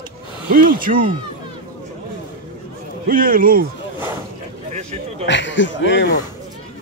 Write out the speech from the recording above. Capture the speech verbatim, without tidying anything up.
Jel ču? Jelo. Snimamo.